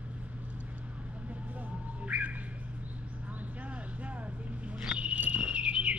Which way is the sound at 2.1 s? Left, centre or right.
Right.